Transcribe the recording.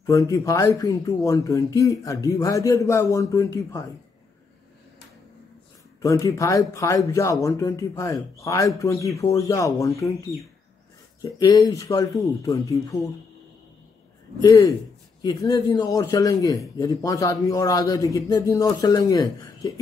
25 into 120 divided by 125। 25 5 जा 125, 5 24 जा 120। तो A equal to 24। ए कितने दिन और चलेंगे? यदि 5 आदमी और आ गए तो कितने दिन और चलेंगे? तो।